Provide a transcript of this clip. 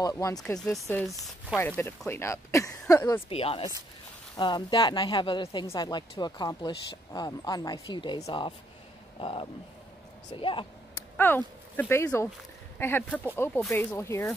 At once, because this is quite a bit of cleanup. Let's be honest. That and I have other things I'd like to accomplish on my few days off. So yeah. Oh, the basil. I had purple opal basil here.